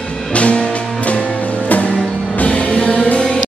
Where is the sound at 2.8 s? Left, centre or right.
Left.